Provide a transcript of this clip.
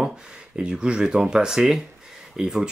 Et du coup, je vais t'en passer. Et il faut que